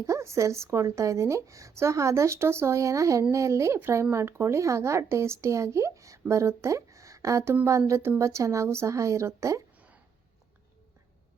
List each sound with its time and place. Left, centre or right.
0.0 s speech: right